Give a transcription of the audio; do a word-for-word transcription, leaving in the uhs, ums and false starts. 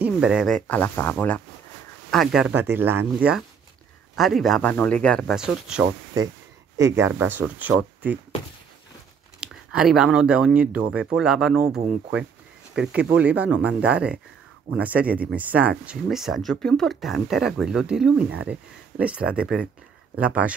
In breve alla favola. A Garbatellandia arrivavano le garbasorciotte e i garbasorciotti. Arrivavano da ogni dove, volavano ovunque, perché volevano mandare una serie di messaggi. Il messaggio più importante era quello di illuminare le strade per la pace.